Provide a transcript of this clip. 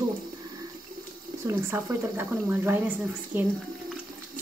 So, nag-suffer talaga ako ng mga dryness ng skin.